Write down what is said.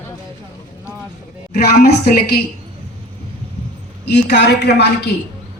గ్రామస్తులకి ఈ కార్యక్రమానికి.